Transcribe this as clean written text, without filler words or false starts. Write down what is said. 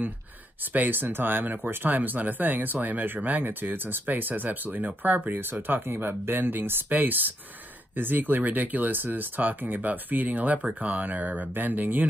Space and time, and of course time is not a thing, it's only a measure of magnitudes, and space has absolutely no properties, so talking about bending space is equally ridiculous as talking about feeding a leprechaun or bending.